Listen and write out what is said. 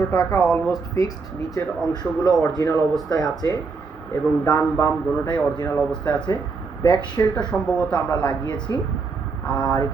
টাকা, almost fixed. নিচের অংশগুলো অরিজিনাল অবস্থায় আছে এবং ডান বাম দোনোটাই অরিজিনাল অবস্থায় আছে। ব্যাকশেলটা সম্ভবত আমরা লাগিয়েছি। আর এটা।